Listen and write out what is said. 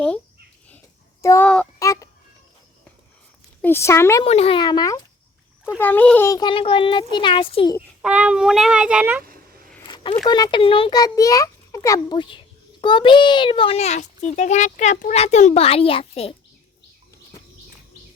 তো এক ওই সামনে মনে হয় আমার, তো আমি এইখানে কোনো দিন আসি, তার মনে হয় যেন আমি কোন একটা নৌকা দিয়ে একটা গভীর বনে আসছি, যেখানে একটা পুরাতন বাড়ি আছে।